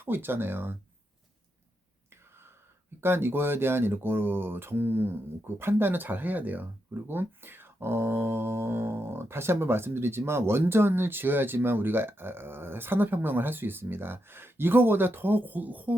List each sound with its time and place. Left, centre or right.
0.0 s speech: right
3.0 s speech: right